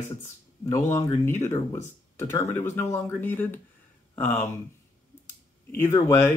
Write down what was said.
It's no longer needed, or was determined it was no longer needed. Either way,